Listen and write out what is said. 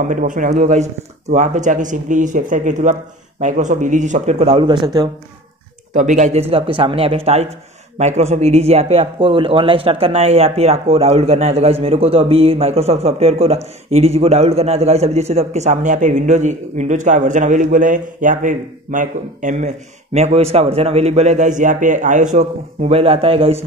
Comment box में रख दूँगा गाइस। तो वहाँ पे जाके सिंपली इस वेबसाइट के थ्रू आप माइक्रोसॉफ्ट EDG software को डाउनलोड कर सकते हो। तो अभी गाइस जैसे तो आपके सामने यहाँ पे start Microsoft EDG यहाँ पे आपको ऑनलाइन स्टार्ट करना है या फिर आपको डाउनलोड करना है। तो गाइस मेरे को तो अभी माइक्रोसॉफ्ट सॉफ्टवेयर को EDG को डाउनलोड करना है। तो गाइस अभी जैसे तो आपके सामने यहाँ पे विंडोज का वर्जन अवेलेबल है, यहाँ पे मैक OS का वर्जन अवेलेबल है गाइस, यहाँ पे iOS mobile आता है गाइस।